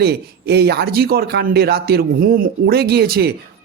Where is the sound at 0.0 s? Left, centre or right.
Right.